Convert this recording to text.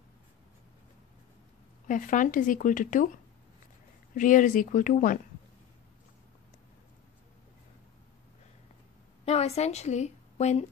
where front is equal to 2, rear is equal to 1. Now essentially, when